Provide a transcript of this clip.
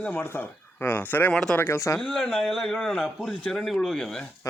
ಮಾಡ್ತಾವ್ರೆ. ಹಾಂ, ಸರಿಯಾಗಿ ಮಾಡ್ತಾವ್ರ ಕೆಲಸ? ಇಲ್ಲ ಅಣ್ಣ, ಎಲ್ಲ ಹೇಳೋಣ, ಪೂರ್ತಿ ಚರಂಡಿಗಳು ಹೋಗ್ಯಾವೆ.